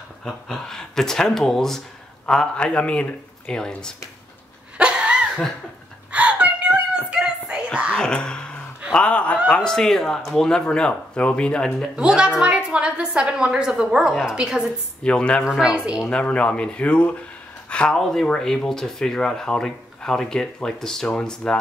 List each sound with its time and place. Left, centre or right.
0.2 s speech: centre
4.7 s a sound: centre
7.9 s wail: centre
8.9 s speech: centre
12.0 s a woman's voice: centre
15.0 s speech: centre
15.4 s a woman's voice: centre
16.1 s speech: centre
17.6 s a sound: centre
17.9 s speech: centre